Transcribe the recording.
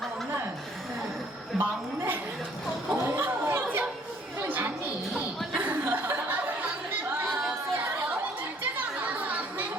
저는 막내. 아니. 둘째잖아.